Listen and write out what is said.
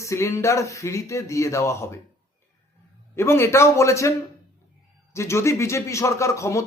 Cylinder ফ্রিতে দিয়ে দেওয়া হবে। এবং এটাও বলেছেন যে যদি বিজেপি সরকার ক্ষমতা